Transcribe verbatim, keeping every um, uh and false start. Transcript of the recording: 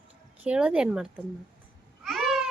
ಕೇಳೋದೇನು ಮಾಡ್ತಾನೆ?